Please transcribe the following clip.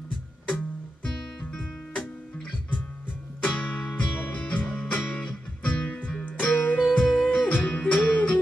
(no speech)